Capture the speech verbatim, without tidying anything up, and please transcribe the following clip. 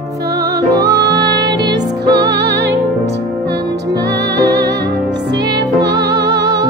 The Lord is kind and merciful.